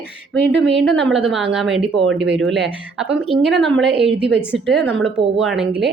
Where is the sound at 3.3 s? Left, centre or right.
Centre.